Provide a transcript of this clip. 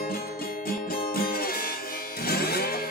(no speech)